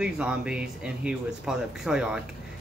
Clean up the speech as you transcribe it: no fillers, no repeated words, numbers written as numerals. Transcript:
Zombies, and he was part of Treyarch.